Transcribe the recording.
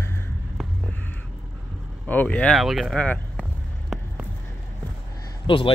Oh yeah, look at that. Those lights.